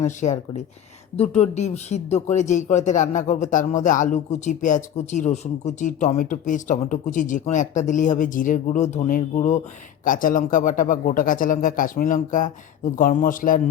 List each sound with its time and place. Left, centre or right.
0.0 s speech: left